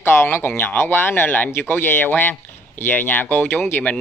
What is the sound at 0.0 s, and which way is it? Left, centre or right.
Speech, left.